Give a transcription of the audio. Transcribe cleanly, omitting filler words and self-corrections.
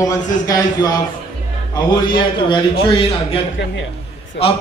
Performances, guys, you have a whole year to really train and get up.